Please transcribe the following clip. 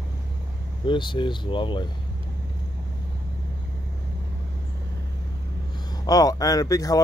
This is lovely. Oh, and a big hello.